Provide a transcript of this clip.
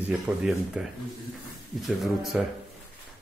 Podjęte. I że wrócę.